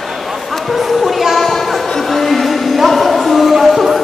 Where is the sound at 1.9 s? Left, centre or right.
Centre.